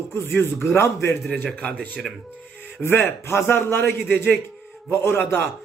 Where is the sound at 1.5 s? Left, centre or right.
Left.